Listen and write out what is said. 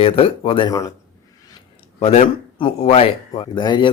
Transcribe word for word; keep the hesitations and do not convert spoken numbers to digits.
വദനമാണ്. വദനം വായ. ഉദാര്യ.